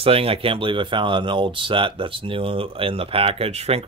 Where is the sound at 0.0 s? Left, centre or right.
Right.